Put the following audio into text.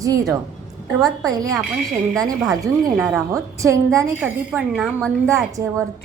जिरं. सर्वात पहिले आपण शेंगदाणे भाजून घेणार आहोत. शेंगदाणे कधी पण ना मंद आचेवरती.